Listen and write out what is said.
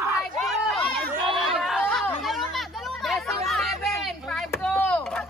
5-2. Best of 7, 5-2.